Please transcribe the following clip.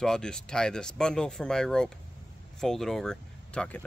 So I'll just tie this bundle for my rope, fold it over, tuck it.